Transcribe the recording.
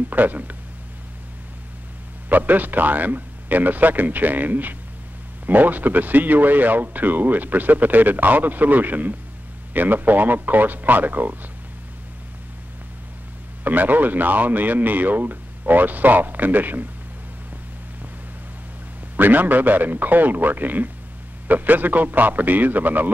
Present. But this time, in the second change, most of the CuAl2 is precipitated out of solution in the form of coarse particles. The metal is now in the annealed or soft condition. Remember that in cold working, the physical properties of an